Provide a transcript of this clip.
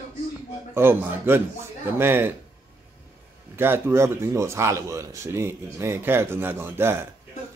Oh my goodness. The man got through everything. You know it's Hollywood and shit. The main character's not gonna die.